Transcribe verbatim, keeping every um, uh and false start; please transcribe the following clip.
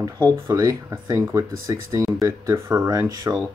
And hopefully, I think with the sixteen bit differential.